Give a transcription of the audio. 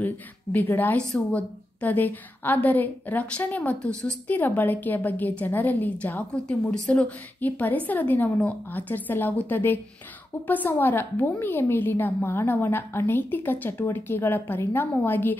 ಬಿಗಡಾಯಿಸುತ್ತದೆ. ಆದರೆ ರಕ್ಷಣೆ ಮತ್ತು ಸುಸ್ಥಿರ ಬಳಕೆಯ ಬಗ್ಗೆ ಜನರಲ್ಲಿ ಜಾಗೃತಿ ಮೂಡಿಸಲು ಈ ಪರಿಸರ ದಿನವನ್ನು ಆಚರಿಸಲಾಗುತ್ತದೆ. ಉಪಸಂಹಾರ: ಭೂಮಿಯ ಮೇಲಿನ ಮಾನವನ ಅನೈತಿಕ ಚಟುವಟಿಕೆಗಳ ಪರಿಣಾಮವಾಗಿ.